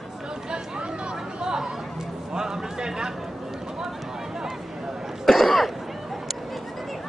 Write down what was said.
Well, I'm just getting napkins.